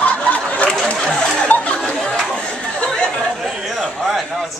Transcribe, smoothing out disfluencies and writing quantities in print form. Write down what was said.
There you go. All right, now it's.